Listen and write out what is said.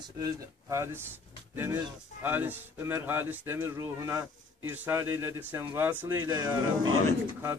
Halis Demir, Halis Ömer Halis Demir ruhuna irsal eyledik, sen vasıl eyle ya Rabbi.